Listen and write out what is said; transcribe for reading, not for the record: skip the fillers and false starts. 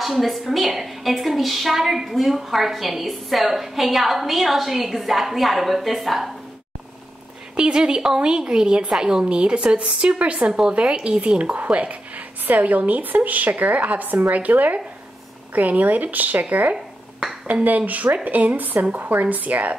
This premiere, and it's going to be shattered blue hard candies. So hang out with me and I'll show you exactly how to whip this up. These are the only ingredients that you'll need, so it's super simple, very easy and quick. So you'll need some sugar. I have some regular granulated sugar, and then drip in some corn syrup.